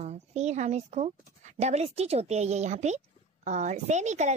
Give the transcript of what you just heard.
फिर हम इसको डबल स्टिच होती है ये यहाँ पे, और सेम ही कलर।